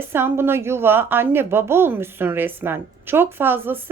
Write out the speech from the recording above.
Sen buna yuva, anne baba olmuşsun resmen. Çok fazlası.